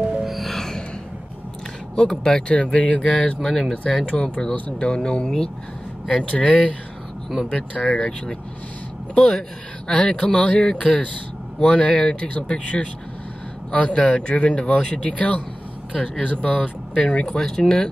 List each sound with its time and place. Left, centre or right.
0.2 s music: centre
2.0 s speech: centre
3.4 s speech: centre
3.7 s speech: left
9.9 s speech: centre